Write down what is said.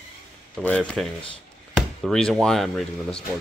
The Way of Kings. The reason why I'm reading the Mistborn.